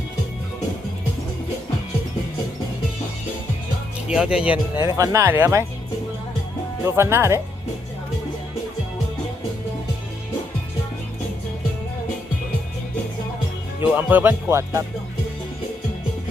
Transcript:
เดี๋ยวใจเย็นไหนฟันหน้าเหลือไหม ดูฟันหน้าเด้ อยู่อำเภอบ้านกวดครับ